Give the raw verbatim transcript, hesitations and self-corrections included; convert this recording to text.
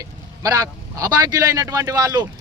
మరి ఆ అభాగ్యులైనటువంటి వాళ్ళు.